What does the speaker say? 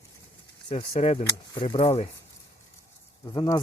Це всередину прибрали. Вона.